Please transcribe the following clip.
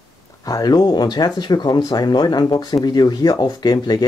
Hallo und herzlich willkommen zu einem neuen Unboxing-Video hier auf Gameplay.